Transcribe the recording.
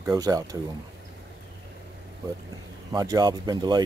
Goes out to them. But my job's been delayed.